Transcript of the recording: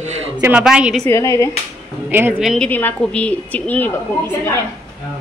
ꯁꯦ ꯃꯕꯥꯏꯒꯤꯗꯤ ꯁꯤꯗ ꯂꯩꯔꯦ꯫ ꯑꯩ ꯍꯁꯕꯦꯟꯒꯤꯗꯤ ꯃꯥ ꯀꯣꯕꯤ ꯆꯤꯛꯅꯤꯡꯉꯤꯕ, ꯀꯣꯕꯤ ꯁꯤꯗ ꯂꯩꯔꯦ꯫